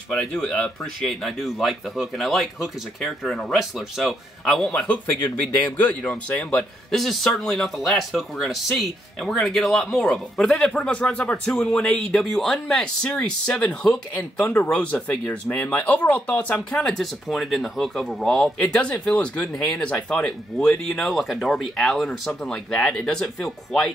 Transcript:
But I do appreciate and I do like the Hook, and I like Hook as a character and a wrestler, so I want my Hook figure to be damn good, you know what I'm saying? But this is certainly not the last Hook we're going to see, and we're going to get a lot more of them. But I think that pretty much wraps up our 2-in-1 AEW Unmatched Series 7 Hook and Thunder Rosa figures, man. My overall thoughts, I'm kind of disappointed in the Hook overall. It doesn't feel as good in hand as I thought it would, you know, like a Darby Allin or something like that. It doesn't feel quite